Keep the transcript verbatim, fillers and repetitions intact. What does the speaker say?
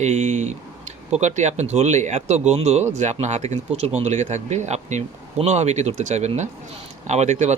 এই পোকাটি আপনি ধরলে এত গন্ধ যে আপনার হাতে কিন্তু প্রচুর গন্ধ লেগে থাকবে, আপনি কোনোভাবে এটি ধরতে চাইবেন না। আবার দেখতে পাচ্ছেন।